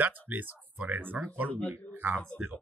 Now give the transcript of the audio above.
That place, for example, we have the